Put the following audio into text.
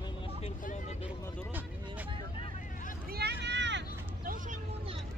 May mga steel pala na durog na durog. Ang hirap ko. Diana! Lotion muna.